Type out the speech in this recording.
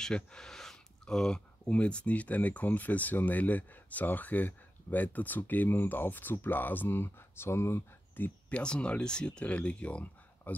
Um jetzt nicht eine konfessionelle Sache weiterzugeben und aufzublasen, sondern die personalisierte Religion.